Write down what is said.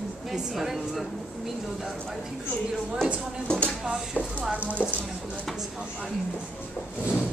მე სწორედ მინდოდა რომ აი ფიქრობდი რომ მოეწონებოდათ ბავშვებს თუ არ მოეწონებოდათ ეს ზღაპარი.